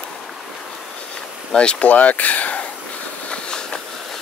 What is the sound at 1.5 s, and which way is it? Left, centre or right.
Speech, left.